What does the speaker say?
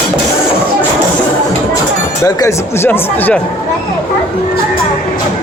Berkay, zıplayacaksın, zıplayacaksın.